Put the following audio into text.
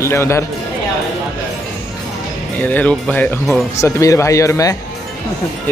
उधर ये रूप भाई, सतबीर भाई और मैं।